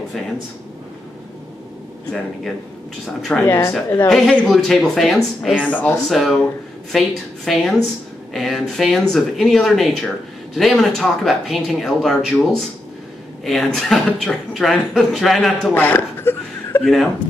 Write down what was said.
Fans. Is that any good? I'm trying new stuff. Hey, hey, Blue Table fans, and also Fate fans, and fans of any other nature. Today I'm going to talk about painting Eldar jewels, and try not to laugh, you know.